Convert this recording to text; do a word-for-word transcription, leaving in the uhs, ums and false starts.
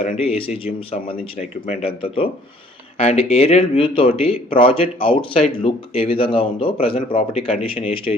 AC, gym సంబంధించిన equipment అంతతో. And aerial view తోటి project out side look ఏ విధంగా ఉందో, present property condition ఏ stage.